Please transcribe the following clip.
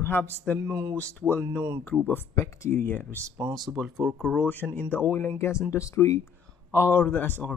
Perhaps the most well-known group of bacteria responsible for corrosion in the oil and gas industry are the SR.